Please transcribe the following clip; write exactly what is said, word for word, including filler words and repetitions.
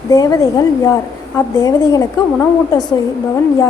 தேவதைகள் யார்? அத்தேவதைகளுக்கு உணவூட்டச் செய்பவன் யார்?